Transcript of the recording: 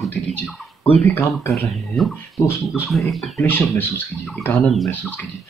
लीजिए। कोई भी काम कर रहे हैं तो उसमें एक प्लेजर महसूस कीजिए, एक आनंद महसूस कीजिए।